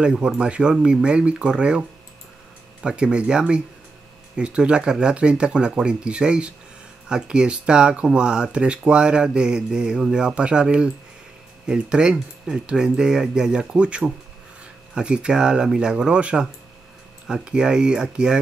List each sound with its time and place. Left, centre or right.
0.0 s speech: centre